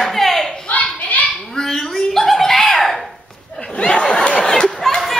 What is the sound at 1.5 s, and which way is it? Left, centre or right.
Dog, centre.